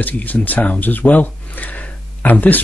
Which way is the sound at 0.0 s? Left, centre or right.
Left.